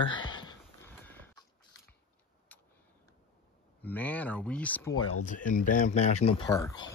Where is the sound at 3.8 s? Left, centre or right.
Centre.